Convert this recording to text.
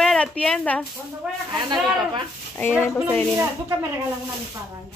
A la tienda. Cuando voy a comprar, Anda mi papá. Ahí viene José. Azúcar me regalan una licuadora.